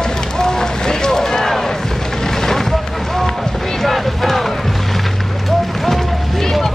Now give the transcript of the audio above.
People power. We got the power. People.